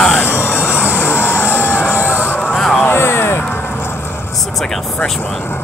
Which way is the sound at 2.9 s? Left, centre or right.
Left.